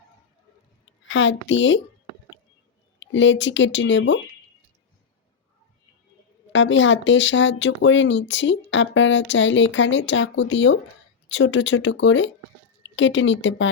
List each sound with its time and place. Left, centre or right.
1.0 s speech: left
3.0 s speech: left
6.5 s speech: left